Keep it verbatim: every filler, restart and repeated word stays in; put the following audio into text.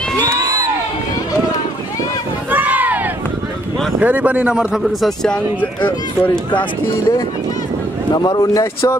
फेरि पनि नम्बर थपेको छ स्याङ सरी कास्कीले नम्बर उन्नाइस छ।